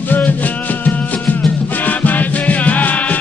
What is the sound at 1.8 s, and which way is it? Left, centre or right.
Music, left.